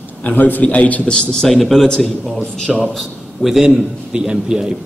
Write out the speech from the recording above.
And hopefully aid to the sustainability of sharks within the MPA.